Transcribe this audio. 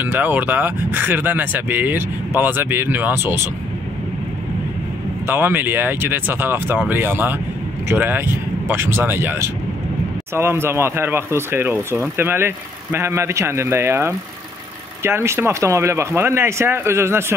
Də orada xırda nəsə bir, balaca bir nüans olsun. Davam eləyək, gedək çataq avtomobili yana, görək başımıza nə gəlir. Salam cəmaət, hər vaxtınız xeyir olsun. Deməli, Məhəmmədi kəndindəyəm. Gəlmişdim avtomobilə baxmağa, nə isə öz-özünə.